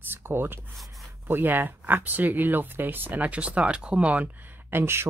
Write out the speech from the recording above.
Good. But yeah, absolutely love this, and I just thought I'd come on and show.